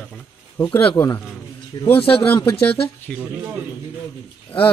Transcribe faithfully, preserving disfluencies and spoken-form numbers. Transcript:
हुकरा कोना। कौन सा ग्राम पंचायत है?